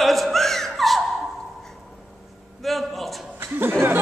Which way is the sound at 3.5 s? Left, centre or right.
Right.